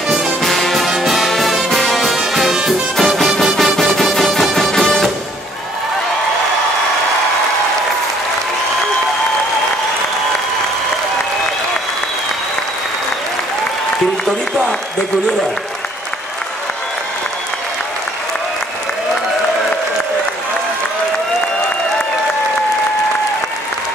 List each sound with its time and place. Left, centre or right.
0.4 s brass instrument: centre
3.5 s music: centre